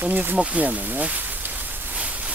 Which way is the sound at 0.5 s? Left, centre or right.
Right.